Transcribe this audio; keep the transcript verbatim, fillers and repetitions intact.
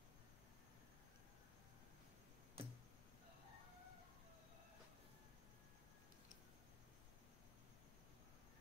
(no speech)